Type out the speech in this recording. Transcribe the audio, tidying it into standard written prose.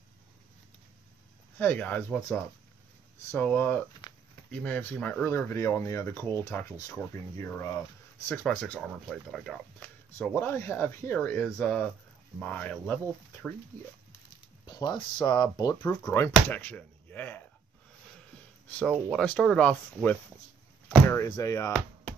Hey guys, what's up? So, you may have seen my earlier video on the cool Tactical Scorpion Gear 6x6 armor plate that I got. So what I have here is my level 3 plus bulletproof groin protection. Yeah. So what I started off with here is a